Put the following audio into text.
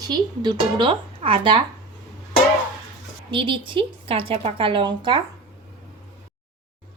দু টুকরো আদা, দিয়ে দিচ্ছি কাঁচা পাকা লঙ্কা।